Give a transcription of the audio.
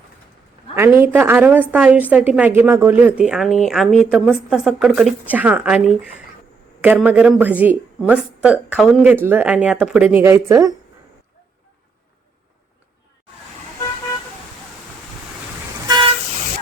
आणि इथं 8 वाजता आयुषसाठी मॅगी मागवली होती आणि आम्ही इथं मस्त असा कडकडीत चहा आणि गरमागरम भजी मस्त खाऊन घेतलं आणि आता पुढे निघायचं.